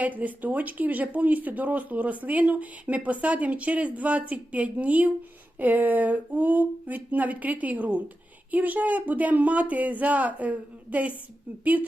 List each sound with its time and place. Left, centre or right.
0.0 s speech: right